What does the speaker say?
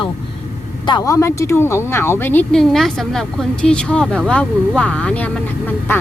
แต่ว่ามันจะดูเหงาๆไปนิดนึงนะสำหรับคนที่ชอบแบบว่าหวือหวาเนี่ยมันต่าง